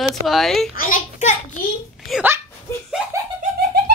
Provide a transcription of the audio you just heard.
That's why. I like cut, G.